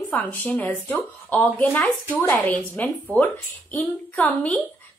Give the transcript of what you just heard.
Function is to organize tour arrangement for incoming